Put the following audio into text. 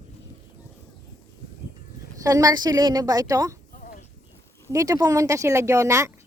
San Marcelino ba ito? Dito pumunta sila Jonah?